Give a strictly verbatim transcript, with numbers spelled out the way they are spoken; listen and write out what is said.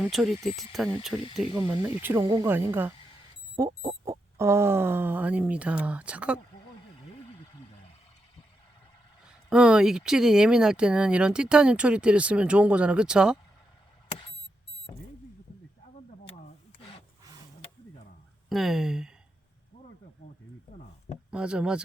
초리대, 티타늄 초리대 이건 맞나? 입질 온 건가 아닌가? 어, 어, 어, 아, 아닙니다. 잠깐. 어, 입질이 예민할 때는 이런 티타늄 초리대를 쓰면 좋은 거잖아. 그쵸? 네. 그럴 때 보면 재밌잖아. 맞아, 맞아.